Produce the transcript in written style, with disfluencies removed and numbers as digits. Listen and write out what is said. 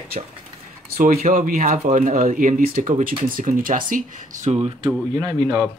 So here we have an AMD sticker which you can stick on your chassis, so to, you know, I mean,